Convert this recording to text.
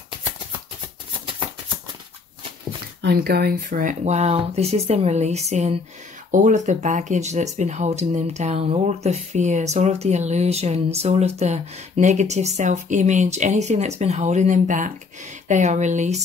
I'm going for it. Wow, this is them releasing all of the baggage that's been holding them down, all of the fears, all of the illusions, all of the negative self-image, anything that's been holding them back. They are releasing.